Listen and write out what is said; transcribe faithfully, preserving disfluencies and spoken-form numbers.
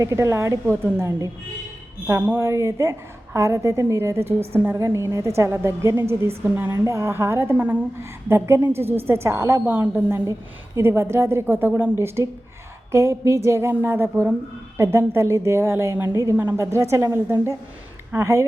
కిటకిటలాడిపోతుందండి. ఇంకా అమ్మవారి అయితే హారతి అయితే మీరైతే చూస్తున్నారుగా, నేనైతే చాలా దగ్గర నుంచి తీసుకున్నానండి. ఆ హారతి మనం దగ్గర నుంచి చూస్తే చాలా బాగుంటుందండి. ఇది భద్రాద్రి కొత్తగూడెం డిస్టిక్ కేపీ జగన్నాథపురం పెద్దమ్మ తల్లి దేవాలయం అండి. ఇది మనం భద్రాచలం వెళ్తుంటే ఆ హైవే.